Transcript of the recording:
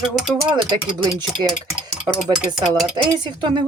Приготували такі блинчики, як робите салат. А якщо хто не